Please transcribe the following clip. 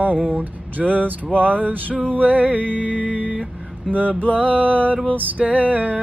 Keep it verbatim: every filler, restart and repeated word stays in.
Just wash away. The blood will stand.